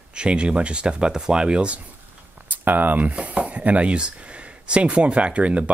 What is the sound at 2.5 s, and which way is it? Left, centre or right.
Speech, right.